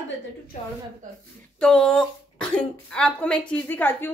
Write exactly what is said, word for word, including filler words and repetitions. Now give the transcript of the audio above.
तो आपको मैं एक चीज़ दिखाती हूँ।